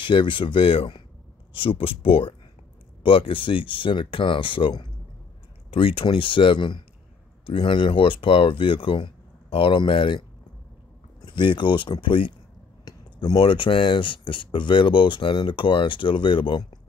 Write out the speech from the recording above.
Chevy Chevelle Super Sport, bucket seat, center console, 327, 300 horsepower vehicle, automatic. The vehicle is complete. The motor trans is available. It's not in the car. It's still available.